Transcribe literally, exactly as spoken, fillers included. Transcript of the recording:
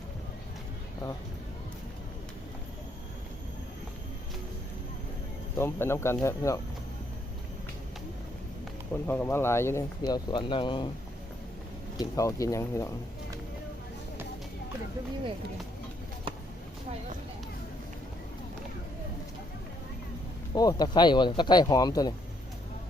เอา ต้มไปน้ำกันครับพี่น้อง คนเขาก็มาหลายอยู่เนี่ยเที่ยวสวนนั่ง กินข้าวกินหยังพี่น้อง โอ้ตะไคร้วะตะไคร้หอมตัวนี้